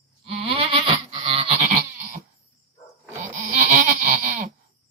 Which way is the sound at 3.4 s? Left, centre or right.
Right.